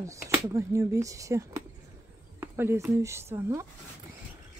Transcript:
Чтобы не убить все полезные вещества. Но